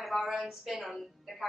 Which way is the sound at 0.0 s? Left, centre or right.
Centre.